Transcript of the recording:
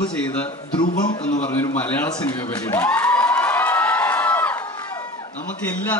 ചെയ്ത ധ്രുവം എന്ന് പറഞ്ഞൊരു മലയാള സിനിമയെ പറ്റിയിട്ടാണ്. നമുക്ക് എല്ലാ